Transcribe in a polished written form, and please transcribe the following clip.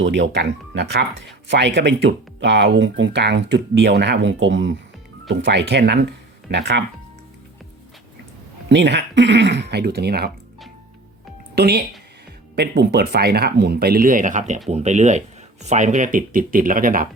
ตัวเดียวกันนะครับ ไฟก็เป็นจุดวงกลมกลางจุดเดียวนะฮะวงกลมตรงไฟแค่นั้นนะครับ นี่นะฮะ ให้ดูตรงนี้นะครับ ตรงนี้ เป็นปุ่มเปิดไฟนะครับ หมุนไปเรื่อยๆนะครับเนี่ยหมุนไปเรื่อย ไฟมันก็จะติดติดติดแล้วก็จะดับ